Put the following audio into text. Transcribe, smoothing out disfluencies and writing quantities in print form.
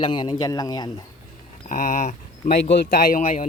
Lang yan, nandyan lang yan. May goal tayo ngayon.